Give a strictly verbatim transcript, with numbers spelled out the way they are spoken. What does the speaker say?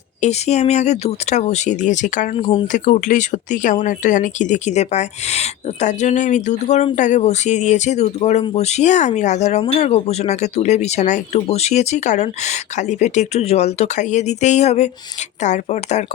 এসে আমি আগে দুধটা বসিয়ে দিয়েছি, কারণ ঘুম থেকে উঠলেই সত্যিই কেমন একটা জানি খিদে খিদে পায়। তো তার জন্য আমি দুধ গরমটাকে বসিয়ে দিয়েছি। দুধ গরম বসিয়ে আমি রাধারমণ আর গোপুসোনাকে তুলে বিছানায় একটু বসিয়েছি, কারণ খালি পেটে একটু জল তো খাইয়ে দিতেই হবে। তারপর তার।